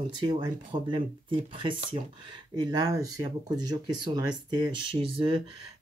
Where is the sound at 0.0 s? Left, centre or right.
Right.